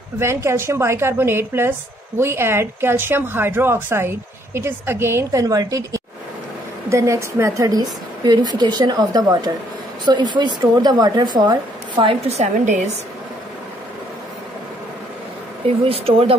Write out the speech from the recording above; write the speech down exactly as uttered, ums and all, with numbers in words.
When calcium bicarbonate plus we add calcium hydroxide, it is again converted. The next method is purification of the water. So if we store the water for five to seven days, if we store the